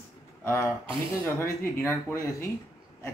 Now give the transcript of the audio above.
আমি তো যথারীতি ডিনার করে এসেই।